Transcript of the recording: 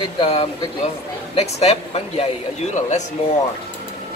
Một cái cửa Next Step bán giày, ở dưới là Less More.